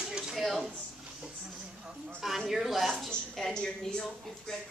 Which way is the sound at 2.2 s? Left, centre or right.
Centre.